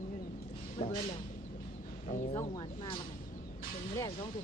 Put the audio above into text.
มันเบิดแล้ว มีสองหวดมาบักเป็นแรก 2 ทุ่ม